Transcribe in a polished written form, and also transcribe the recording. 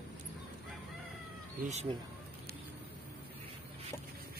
Bismillah.